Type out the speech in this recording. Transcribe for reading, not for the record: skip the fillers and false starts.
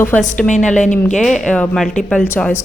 First ಮೇನಲ್ಲೇ ನಿಮಗೆ multiple choice.